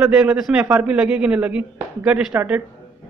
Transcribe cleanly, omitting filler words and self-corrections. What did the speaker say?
देख लेते हैं इसमें FRP लगी कि नहीं लगी। Get started.